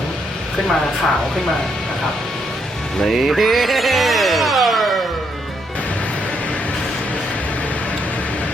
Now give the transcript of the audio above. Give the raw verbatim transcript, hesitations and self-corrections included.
ขึ้นมาขาวขึ้นมานะครับ นี่